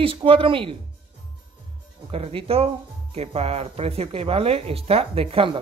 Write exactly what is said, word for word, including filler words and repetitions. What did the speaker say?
cuatro mil. Un carretito que para el precio que vale está de escándalo.